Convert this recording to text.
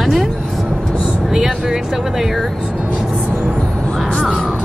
One end, the other end's over there. Wow.